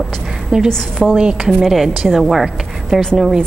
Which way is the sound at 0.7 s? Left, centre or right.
Centre.